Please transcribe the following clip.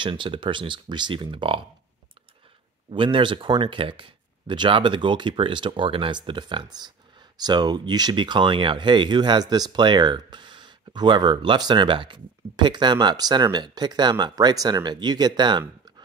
To the person who's receiving the ball. When there's a corner kick, the job of the goalkeeper is to organize the defense. So you should be calling out, hey, who has this player? Whoever, left center back, pick them up, center mid, pick them up, right center mid, you get them.